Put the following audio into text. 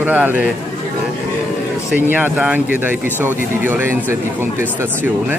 Segnata anche da episodi di violenza e di contestazione.